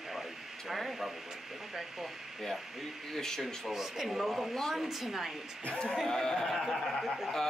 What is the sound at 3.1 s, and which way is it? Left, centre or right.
Speech, centre.